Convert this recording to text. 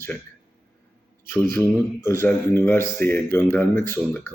Çocuğunu özel üniversiteye göndermek zorunda.